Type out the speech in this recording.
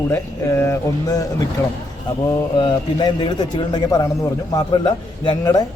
കൂടെ ഒന്ന് നിൽക്കണം. അപ്പോൾ പിന്നെ എന്തെങ്കിലും തെറ്റുകളുണ്ടെങ്കിൽ പറയണമെന്ന് പറഞ്ഞു. മാത്രമല്ല ഞങ്ങളുടെ